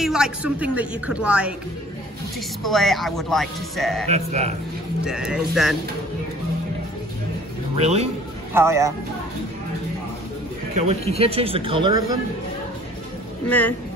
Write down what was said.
Like something that you could like display, I would like to say. That's that. There it is then. Really? Hell yeah. Okay, wait, you can't change the color of them? Meh.